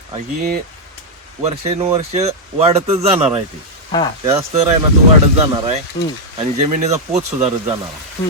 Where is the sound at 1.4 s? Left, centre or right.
Centre.